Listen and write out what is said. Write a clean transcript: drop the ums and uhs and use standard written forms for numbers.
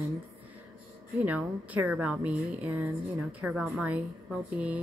you know, care about me and, you know, care about my well-being.